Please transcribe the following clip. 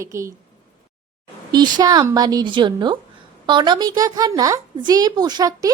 থেকেই। ঈশা আম্বানির জন্য অনামিকা খান্না যে পোশাকটি